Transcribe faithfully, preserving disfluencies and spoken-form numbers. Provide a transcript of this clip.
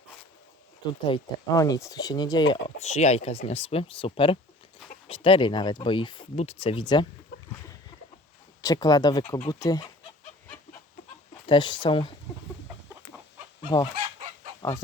Tutaj te, o nic tu się nie dzieje. O, trzy jajka zniosły, super. Cztery nawet, bo i w budce widzę. Czekoladowe koguty też są, bo o,